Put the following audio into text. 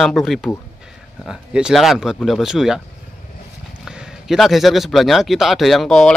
60.000. Nah, yuk silakan buat bunda bosku ya. Kita geser ke sebelahnya, kita ada yang